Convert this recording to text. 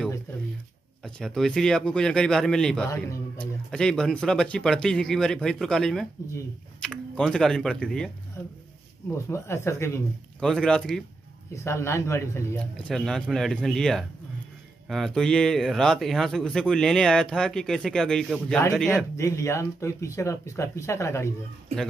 अच्छा, तो इसीलिए आपको कोई जानकारी बाहर मिल नहीं पाती। नहीं मिल पाई। अच्छा, ये सुना बच्ची पढ़ती थी कि फरीदपुर कॉलेज में? जी। कौन से कॉलेज में पढ़ती थी ये? उसमें SSKB में। कौन से क्लास की? इस साल 9th में एडमिशन लिया। अच्छा, 9th में एडमिशन लिया। हाँ, तो ये रात यहाँ से उसे कोई लेने आया था कि कैसे क्या गई, क्या कुछ जानकारी है? देख लिया तो पीछे का, इसका पीछा करा गाड़ी से। अच्छा।